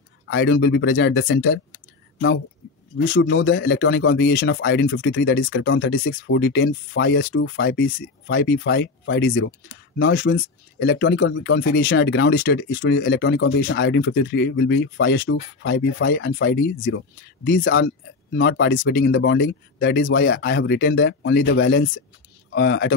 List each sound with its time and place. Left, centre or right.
0.3 s speech: left
3.0 s speech: left
17.5 s speech: left